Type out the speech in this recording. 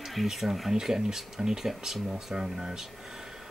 I need to get some more throwing knives.